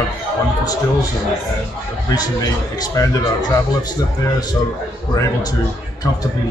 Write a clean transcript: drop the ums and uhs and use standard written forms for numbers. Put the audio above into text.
Wonderful skills and have recently expanded our Travelift slip there, so we're able to comfortably